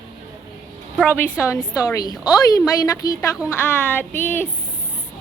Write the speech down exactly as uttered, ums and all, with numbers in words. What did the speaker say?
Provision Story. Oy, may nakita kong atis.